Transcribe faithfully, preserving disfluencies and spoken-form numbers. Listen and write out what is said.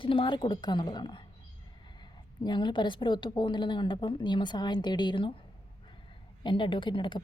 നിന്ന് മാറിക്കൊടുക്കുക എന്നുള്ളതാണ്. ഞങ്ങൾ പരസ്പരം ഒത്തുപോകുന്നില്ലെന്ന് കണ്ടപ്പം നിയമസഹായം തേടിയിരുന്നു. എന്റെ അഡ്വക്കേറ്റിനടക്കം.